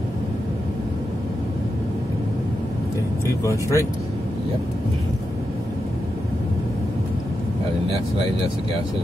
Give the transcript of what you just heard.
Okay, keep going straight. Yep. The next light just a gas.